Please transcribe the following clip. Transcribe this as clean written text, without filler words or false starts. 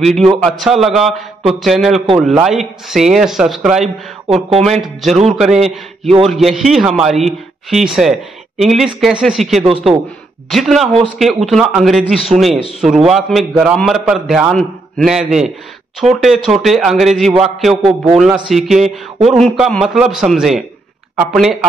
Video अच्छा लगा तो चैनल को like, share, subscribe और कमेंट जरूर करें, और यही हमारी फीस है। इंग्लिश कैसे सीखे दोस्तों? जितना हो सके उतना अंग्रेजी सुने। शुरुआत में ग्रामर पर ध्यान न दें। छोटे छोटे अंग्रेजी वाक्यों को बोलना सीखें और उनका मतलब समझें। अपने।